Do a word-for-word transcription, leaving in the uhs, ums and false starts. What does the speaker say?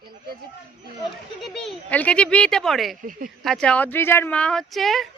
LKG B তে পড়ে। আচ্ছা, অদ্রিজার মা হচ্ছে।